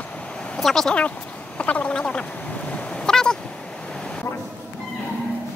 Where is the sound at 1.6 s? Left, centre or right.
Centre.